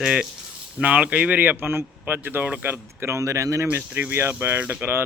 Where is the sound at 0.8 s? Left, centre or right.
Centre; by 3.6 s right.